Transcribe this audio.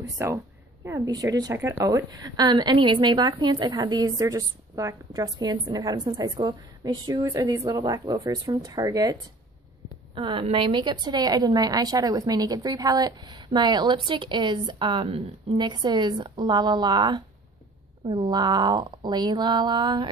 So yeah, be sure to check it out. Anyways, my black pants, I've had these, they're just black dress pants, and I've had them since high school. My shoes are these little black loafers from Target. My makeup today, I did my eyeshadow with my Naked 3 palette. My lipstick is NYX's Lalala, or La La La.